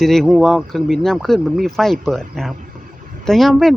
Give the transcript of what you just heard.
สิได้ฮู้ว่าเครื่องบินยามคืนมันมีไฟเปิดนะครับ แต่ยามเว็น